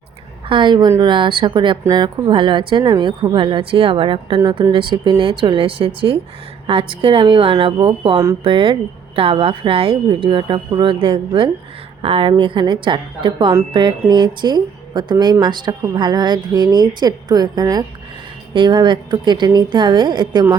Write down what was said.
High বন্ধুরা, আশা করি আপনারা খুব ভালো আছেন। আমিও খুব ভালো আছি। আবার একটা নতুন রেসিপি নিয়ে চলে এসেছি। আজকের আমি বানাবো পমফ্রেট টাবা ফ্রাই। ভিডিওটা পুরো দেখবেন। আর আমি এখানে 4টে পমফ্রেট নিয়েছি। প্রথমে এই মাছটা খুব ভালোভাবে ধুয়ে নিয়েছি। একটু এখানে এইভাবে একটু কেটে নিতে হবে, এতে।